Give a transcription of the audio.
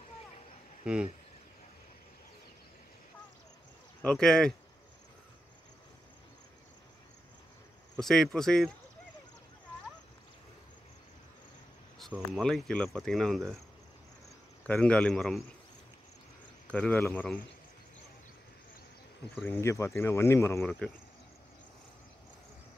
Okay, proceed proceed. So மலை கீழே பார்த்தீங்கன்னா அந்த கருங்காலி மரம், கருவேல மரம், அப்புறம் இங்கே பார்த்தீங்கன்னா வன்னி மரம் இருக்குது.